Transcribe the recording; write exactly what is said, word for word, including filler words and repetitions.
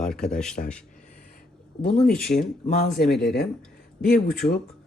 Arkadaşlar. Bunun için malzemelerim bir buçuk.